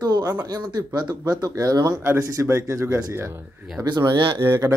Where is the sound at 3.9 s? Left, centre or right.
Right.